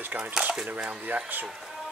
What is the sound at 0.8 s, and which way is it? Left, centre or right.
Speech, right.